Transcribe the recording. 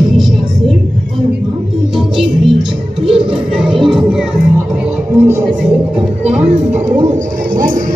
महिषासुर और माँ दुर्गा के बीच युद्ध प्रारंभ हुआ। महिषासुर काम, क्रोध, मद।